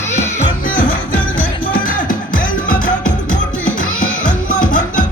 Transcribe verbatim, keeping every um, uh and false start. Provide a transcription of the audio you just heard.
તને સમજણ નહીં પડે, મેલ માથાકૂટ ખોટી, રંગમાં ભંગ.